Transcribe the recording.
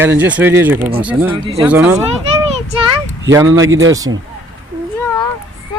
Gelince söyleyecek baban sana. O zaman Demeyeceğim. yanına gidersin. Yok.